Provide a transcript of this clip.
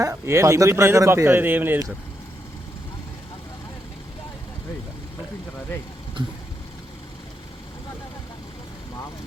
పద్ధతి ఏ లిమిట్ లేదు, బొక్క ప్రకారం తీయాలి. లేదు, ఏం లేదు.